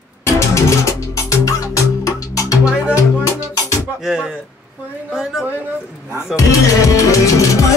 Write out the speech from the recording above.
Wine up, wine up. Yeah. Wine up, wine up. So.